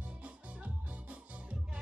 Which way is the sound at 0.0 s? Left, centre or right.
Right.